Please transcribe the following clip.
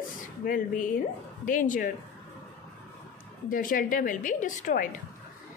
Will be in danger. Their shelter will be destroyed.